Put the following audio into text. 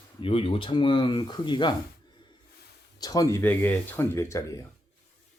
요 창문 크기가 1200에 1200짜리예요.